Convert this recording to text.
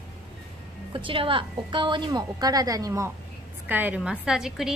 こちらはお顔にもお体にも使えるマッサージクリー